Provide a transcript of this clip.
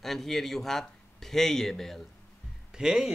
And here you have payable.